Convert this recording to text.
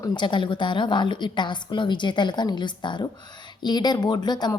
ఉంచగలుగుతారో వాళ్ళు ఈ టాస్క్లో విజేతలుగా నిలుస్తారు. లీడర్ బోర్డులో తమ.